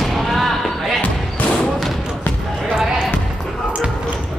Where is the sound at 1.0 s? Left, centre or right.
Left.